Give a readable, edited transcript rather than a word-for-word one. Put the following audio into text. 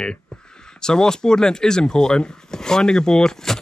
So whilst board length is important, finding a board